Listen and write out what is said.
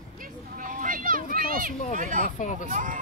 All the Castle Lager that my father